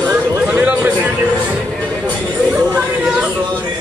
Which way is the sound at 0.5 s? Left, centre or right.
Centre.